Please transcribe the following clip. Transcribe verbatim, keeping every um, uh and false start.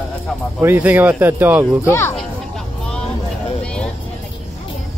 What do you think about that dog, Luca? Yeah.